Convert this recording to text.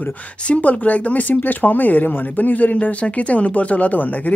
Simple कुरा, एकदमै simplest फर्ममै हेऱ्यौँ भने पनि युजर इन्टरफेसमा के चाहिँ हुनुपर्छ होला त भन्दाखेरि।